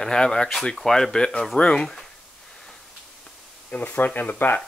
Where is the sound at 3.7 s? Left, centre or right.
Left.